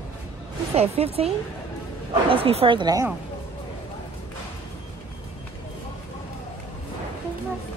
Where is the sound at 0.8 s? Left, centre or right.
Right.